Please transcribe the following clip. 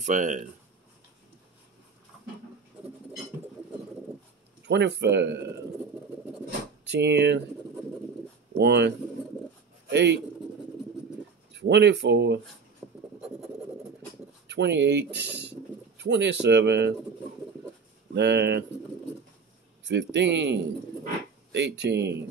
5, 25, 10, 1, 8, 24, 28, 27, 9, 15, 18.